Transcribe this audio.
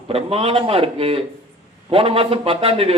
பிரமாதமா இருக்கு. போன மாசம் 10ஆம் தேதி.